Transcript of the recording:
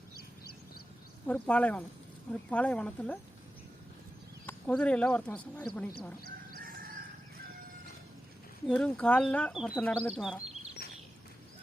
ஒரு பாலைவனம். ஒரு பாலைவனத்தில் குதிரையில் ஒருத்தன் சவாரி பண்ணிட்டு வரான். வெறும் காலில் ஒருத்தன் நடந்துட்டு வரான்.